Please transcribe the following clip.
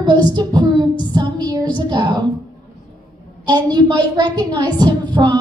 Most Improved some years ago, and you might recognize him from